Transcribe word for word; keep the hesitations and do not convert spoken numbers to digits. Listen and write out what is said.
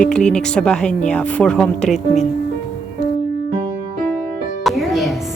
Clinic sa bahay niya for home treatment. Yes.